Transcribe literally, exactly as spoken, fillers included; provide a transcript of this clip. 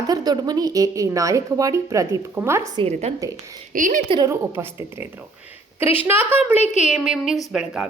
Doddamani, AA Nayakawadi, Pradeep Kumar ಸೇರಿದಂತೆ ಇನ್ನಿತರರು ಉಪಸ್ಥಿತರಿದ್ದರು. Krishna Kamble, KMM news, Belagavi.